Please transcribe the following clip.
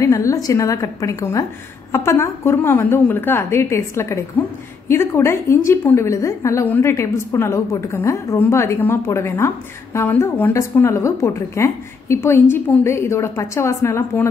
நல்லா சின்னதாக கட் பண்ணிக்கோங்க. அப்போ தான் குருமா வந்து உங்களுக்கு அதே டேஸ்ட்டில் கிடைக்கும். இது கூட இஞ்சி பூண்டு விழுது நல்லா 1.5 டேபிள் ஸ்பூன் அளவு போட்டுக்கோங்க. ரொம்ப அதிகமாக போட வேணாம். நான் வந்து 1.5 ஸ்பூன் அளவு போட்டிருக்கேன். இப்போ இஞ்சி பூண்டு இதோட பச்சை வாசனைலாம் போனது.